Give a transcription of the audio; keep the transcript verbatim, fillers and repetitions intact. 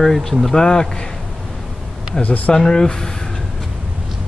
In the back, there's a sunroof.